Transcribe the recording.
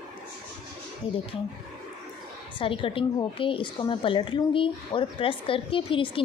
ये देखें सारी कटिंग होके इसको मैं पलट लूँगी और प्रेस करके फिर इसकी।